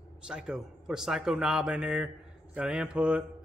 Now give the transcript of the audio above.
Psycho. Put a psycho knob in there. It's got an input,